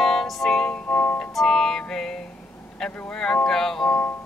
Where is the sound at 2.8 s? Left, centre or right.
Centre.